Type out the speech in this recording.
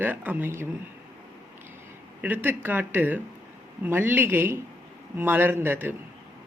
அமையும். எடுத்துக்காட்டு, மல்லிகை மலர்ந்தது.